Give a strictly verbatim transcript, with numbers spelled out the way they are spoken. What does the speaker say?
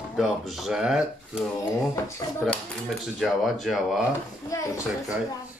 Dobrze, tu sprawdzimy, czy działa. Działa. Ja jeszcze Poczekaj. sprawdzę.